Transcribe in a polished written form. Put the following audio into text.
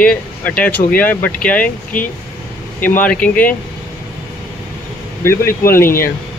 ये अटैच हो गया है, बट क्या है कि ये मार्किंग के बिल्कुल इक्वल नहीं है।